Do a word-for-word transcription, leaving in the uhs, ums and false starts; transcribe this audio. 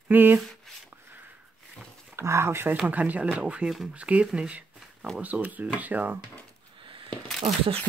Nee. Ah, ich weiß, man kann nicht alles aufheben. Es geht nicht. Aber so süß, ja. Ach, das